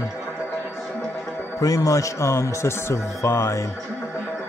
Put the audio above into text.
Pretty much, it's just a vibe.